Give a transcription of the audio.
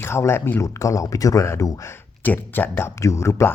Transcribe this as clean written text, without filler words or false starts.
เข้าและมีหลุดก็ลองพิจารณาดู 7 จะดับอยู่หรือเปล่า